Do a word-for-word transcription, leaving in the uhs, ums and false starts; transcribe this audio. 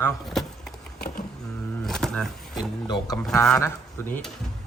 เอา อืมนะเป็นดอกกำพร้านะตัวนี้